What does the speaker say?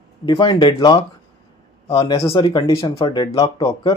Define deadlock, necessary condition for deadlock to occur.